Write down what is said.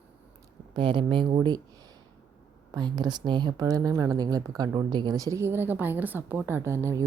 പേരമ്മയും കൂടി ഭയങ്കര സ്നേഹപ്രകടനങ്ങളാണ് നിങ്ങളിപ്പോൾ കണ്ടുകൊണ്ടിരിക്കുന്നത്. ശരിക്കും ഇവരൊക്കെ ഭയങ്കര സപ്പോർട്ടാട്ടോ എന്നെ.